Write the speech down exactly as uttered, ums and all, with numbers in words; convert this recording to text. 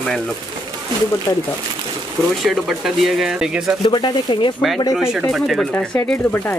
Look दुपट्टा दिखाओ, crochet दुपट्टा दिया गया है। देखिए सर दुपट्टा देखेंगे, फुल बड़े साइज का इसमें दुपट्टा, शेडेड दुपट्टा।